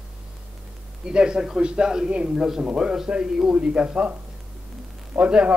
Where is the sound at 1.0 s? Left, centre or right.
Centre.